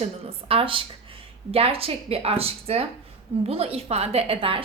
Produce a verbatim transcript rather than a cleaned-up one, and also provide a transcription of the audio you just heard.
Yaşadığınız aşk gerçek bir aşktı. Bunu ifade eder.